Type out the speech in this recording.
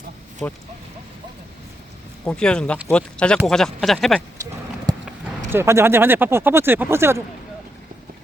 Good. 공 띄워준다. Good. 잘 잡고 가자. 가자. 해봐. 저 반대 반대 반대. Far post, far post 해가지고.